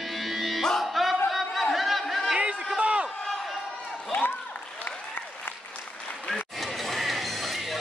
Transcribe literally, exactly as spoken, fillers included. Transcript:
Up, up, up, up, head up, head up. Easy, come on.